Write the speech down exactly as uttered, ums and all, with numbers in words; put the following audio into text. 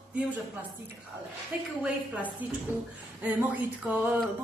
Wiem, że w plastikach, ale take away w plasticzku, mojitko.